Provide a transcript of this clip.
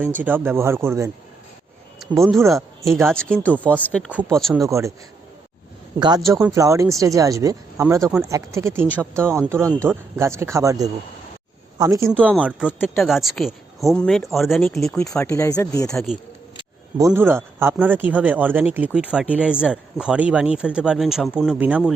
ইঞ্চি টব ব্যবহার করবেন। বন্ধুরা, এই গাছ কিন্তু ফসফেট খুব পছন্দ করে। গাছ যখন ফ্লাওয়ারিং স্টেজে আসবে, আমরা তখন 1 থেকে 3 সপ্তাহ অন্তর অন্তর গাছকে খাবার দেব। আমি কিন্তু আমার প্রত্যেকটা গাছকে homemade organic liquid fertiliser দিয়ে থাকি। বন্ধুরা, আপনারা কিভাবে organic liquid fertiliser ঘরেই বানিয়ে ফেলতে পারবেন সম্পূর্ণ বিনামূল্যে।